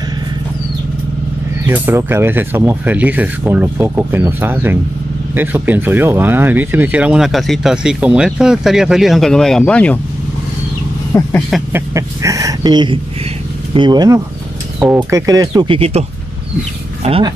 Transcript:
Yo creo que a veces somos felices con lo poco que nos hacen. Eso pienso yo, ¿va? Y si me hicieran una casita así como esta, estaría feliz aunque no me hagan baño. Y bueno, ¿o qué crees tú, Kikito? ¿Ah?